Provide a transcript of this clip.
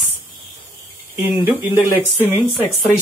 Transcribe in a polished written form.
Into integral x means x raise.